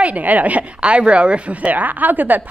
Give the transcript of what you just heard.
Frightening, I know, eyebrow rip there. How could that